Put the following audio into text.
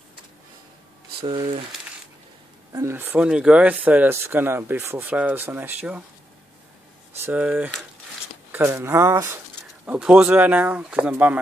So, and 4 new growth, so that's gonna be 4 flowers for next year. So, cut it in half. I'll pause it right now because I'm by